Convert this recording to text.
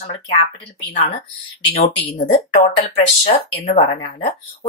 നമ്മൾ capital P എന്നാണ് denote ചെയ്യുന്നത്. ടോട്ടൽ പ്രഷർ എന്ന് പറഞ്ഞാൽ.